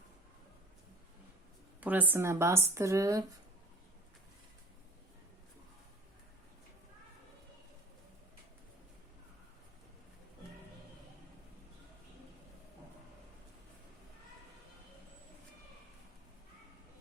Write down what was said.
Burasına bastırıp.